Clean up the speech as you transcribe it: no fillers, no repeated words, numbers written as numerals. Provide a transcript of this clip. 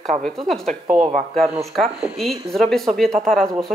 Kawy, to znaczy tak połowa garnuszka i zrobię sobie tatara z łososiem.